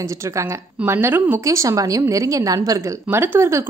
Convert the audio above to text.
செஞ்சுட்டு இருக்காங்க. மன்னரும் முகேஷ் அம்பானியும் நெருங்கிய நண்பர்கள். மருத்துவர்கள்.